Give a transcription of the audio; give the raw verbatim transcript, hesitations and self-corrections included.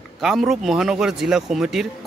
কামৰূপ মহানগৰ জিলা সমিতিৰ।